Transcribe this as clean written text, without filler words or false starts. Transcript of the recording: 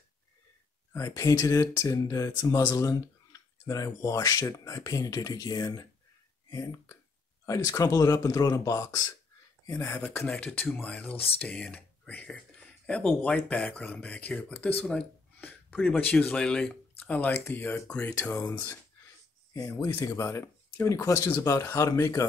I painted it, and it's muslin, and then I washed it, and I painted it again, and I just crumple it up and throw it in a box, and I have it connected to my little stand right here. I have a white background back here, but this one I pretty much use lately. I like the gray tones. And what do you think about it? Do you have any questions about how to make a